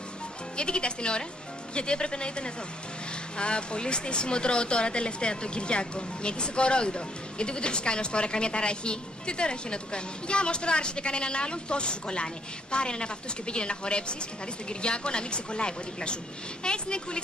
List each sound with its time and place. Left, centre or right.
0.6 s speech: left